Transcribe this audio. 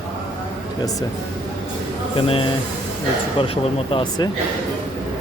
ঠিক আছে, এখানে সুপার শপের মতো আছে।